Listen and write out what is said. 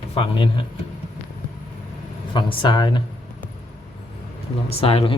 ฝั่งนี้นะฮะ ฝั่งซ้ายนะ เลาะซ้ายลงให้